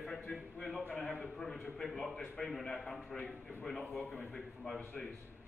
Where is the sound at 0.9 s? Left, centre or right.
Left.